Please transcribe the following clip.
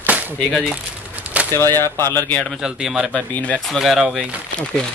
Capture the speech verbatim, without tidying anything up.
ठीक है जी। उसके बाद यार पार्लर की एड में चलती है हमारे पास बीन वैक्स वगैरह हो गई। ओके।